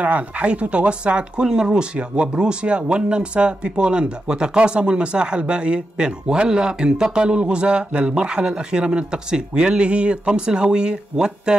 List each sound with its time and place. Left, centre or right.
0.0 s speech: right